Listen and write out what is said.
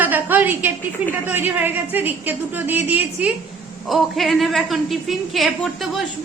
দেখো রিকের টিফিনটা তৈরি হয়ে গেছে, রিককে দুটো দিয়ে দিয়েছি, ও খেয়ে নেবে এখন টিফিন, খেয়ে পড়তে বসবে।